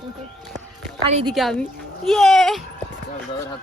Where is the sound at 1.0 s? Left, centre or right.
Right.